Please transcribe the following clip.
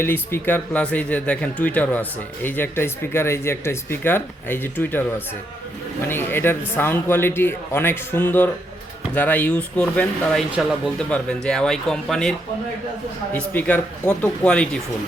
Speaker plus এই যে দেখেন টুইটারও আছে, এই যে একটা স্পিকার, এই যে একটা স্পিকার, এই যে টুইটারও আছে। মানে এটার সাউন্ড কোয়ালিটি অনেক সুন্দর। যারা ইউজ করবেন তারা ইনশাল্লাহ বলতে পারবেন যে অ্যাওয়াই কোম্পানির স্পিকার কত কোয়ালিটিফুল।